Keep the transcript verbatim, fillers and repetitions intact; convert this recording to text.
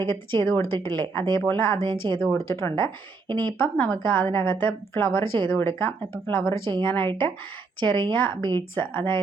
അരികത്ത് ചെയ്ത് കൊടുത്തിട്ടില്ലേ, അതേപോലെ അത് ഞാൻ ചെയ്ത് കൊടുത്തിട്ടുണ്ട്. ഇനിയിപ്പം നമുക്ക് അതിനകത്ത് ഫ്ലവർ ചെയ്ത് കൊടുക്കാം. ഇപ്പം ഫ്ലവർ ചെയ്യാനായിട്ട് ചെറിയ ബീഡ്സ്, അതായത്.